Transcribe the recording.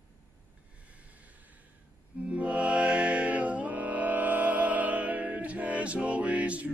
My heart has always